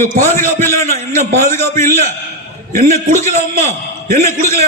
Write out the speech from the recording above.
பாதுகாப்பு இல்லைன்னா என்ன பாதுகாப்பு இல்ல? என்ன கொடுக்கல அம்மா? என்ன கொடுக்கல?